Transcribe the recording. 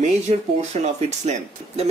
Major portion of its length. The